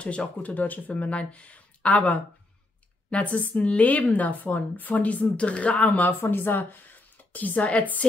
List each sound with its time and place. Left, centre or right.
0.0 s speech: left
3.1 s speech: left
6.3 s a woman's voice: left